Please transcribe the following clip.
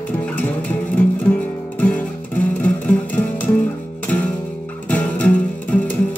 (no speech)